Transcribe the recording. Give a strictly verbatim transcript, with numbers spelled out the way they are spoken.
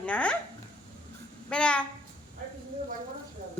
না, বেড়া।